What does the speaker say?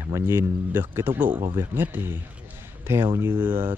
Mà nhìn được cái tốc độ vào việc nhất thì theo như.